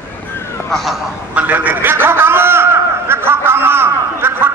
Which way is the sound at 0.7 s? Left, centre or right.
Centre.